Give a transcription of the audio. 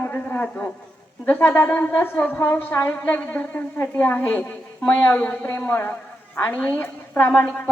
मध्येच राहतो. जसा दादांचा स्वभाव शाळेतल्या विद्यार्थ्यांसाठी आहे, मयाळू, प्रेमळ आणि प्रामाणिक.